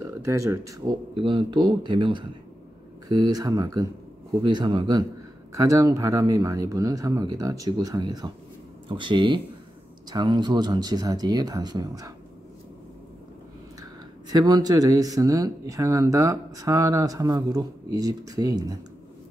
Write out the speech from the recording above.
Desert. 이거는 또 대명사네. 그 사막은, 고비 사막은 가장 바람이 많이 부는 사막이다. 지구상에서. 역시 장소 전치사 뒤에 단수명사. 세 번째 레이스는 향한다. 사하라 사막으로, 이집트에 있는.